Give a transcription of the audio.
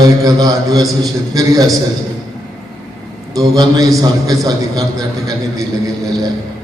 एखादा आदिवासी शेतकरी असेल, दोघांनाही सारखेच अधिकार त्या ठिकाणी दिले गेलेले आहेत.